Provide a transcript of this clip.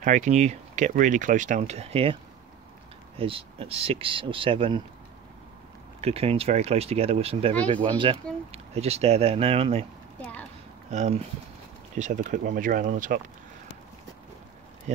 Harry, can you get really close down to here? There's 6 or 7 cocoons very close together with some very big worms there. They're just there now, aren't they? Yeah. Just have a quick rummage around on the top.